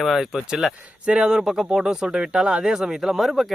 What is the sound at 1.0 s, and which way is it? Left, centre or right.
Speech, centre.